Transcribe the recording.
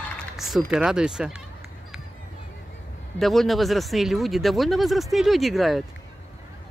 Супер, радуется. Довольно возрастные люди играют.